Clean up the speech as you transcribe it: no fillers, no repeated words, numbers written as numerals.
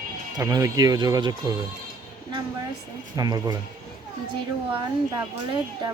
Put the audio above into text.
তার মানে কীভাবে যোগাযোগ করবে? নাম্বার আছে। নাম্বার বলেন। 0188।